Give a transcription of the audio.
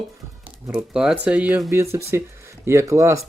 Ротація є в біцепсі. Є клас.